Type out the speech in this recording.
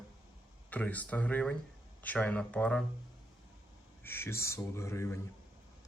300 гривень. Чайна пара 600 гривень.